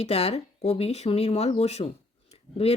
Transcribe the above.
কবিতার কবি সুনির্মল বসু। দুইয়ের।